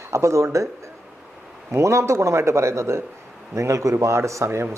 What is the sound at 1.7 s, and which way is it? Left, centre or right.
A man's voice, right.